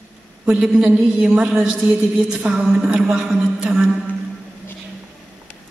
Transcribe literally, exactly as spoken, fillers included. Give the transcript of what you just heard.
واللبنانية مرة جديدة بيدفعوا من أرواحهم الثمن.